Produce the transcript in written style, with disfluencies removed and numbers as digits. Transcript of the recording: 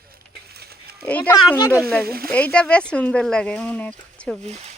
এইটা সুন্দর লাগে, এইটা বেশ সুন্দর লাগে মনের ছবি।